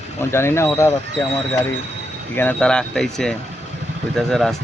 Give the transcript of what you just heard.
আমি জানি না, হঠাৎ আজকে আমার গাড়ি এখানে তারা আটকাইছে, কইতাছে রাস্তা।